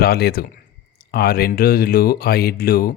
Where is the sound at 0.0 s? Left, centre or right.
Left.